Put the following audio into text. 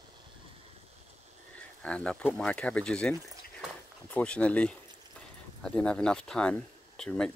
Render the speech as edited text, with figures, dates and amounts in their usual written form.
And I put my cabbages in. Unfortunately, I didn't have enough time to make